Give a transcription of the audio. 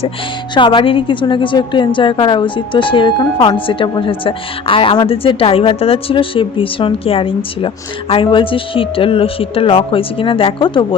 সবারই কিছু না কিছু একটু এনজয় করা উচিত। তো সে এখন ফ্রন্ট সিটে বসেছে। আর আমাদের যে ড্রাইভার দাদা ছিল সে ভীষণ কেয়ারিং ছিল। আমি বলছি সিটটা লক হয়েছে কিনা দেখো তো।